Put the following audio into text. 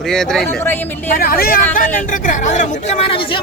போன முறையும் இல்லை. அதே ஆள் தான் நின்றிருக்கிறார். அதுல முக்கியமான விஷயம்.